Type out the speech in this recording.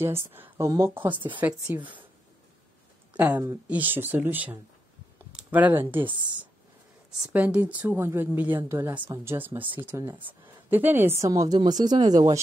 Suggest a more cost-effective solution rather than this, spending $200 million on just mosquito nets. The thing is, some of the mosquito nets that were